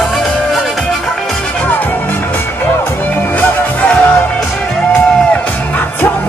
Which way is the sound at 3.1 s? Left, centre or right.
Left.